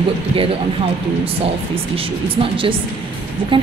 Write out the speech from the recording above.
Work together on how to solve this issue. It's not just, bukan.